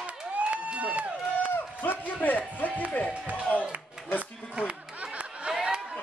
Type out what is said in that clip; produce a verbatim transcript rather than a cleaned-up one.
Flick your back, flick your back. Uh-oh. Let's keep it clean.